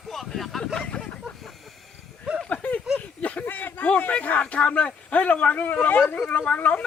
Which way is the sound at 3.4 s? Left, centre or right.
Left.